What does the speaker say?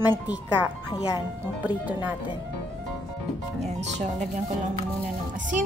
Mantika. Ayan, ang prito natin. Ayan, so lagyan ko lang muna ng asin.